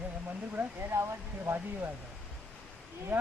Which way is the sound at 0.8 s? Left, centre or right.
Right.